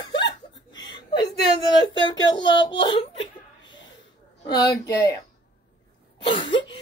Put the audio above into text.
I stand and I still get love. Okay.